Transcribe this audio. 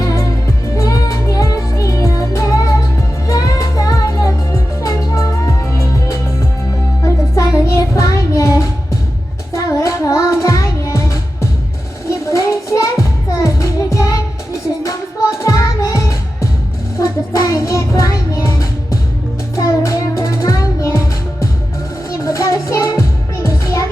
Ty wiesz i ja wiesz, że najlepszy przed nami. Choć to wcale nie fajnie, cały rok na online. Nie boję się, coraz bliżej dzień, gdy się znowu spotkamy. Choć to wcale nie fajnie, cały rok na online. Nie podałeś się, ty wiesz i ja.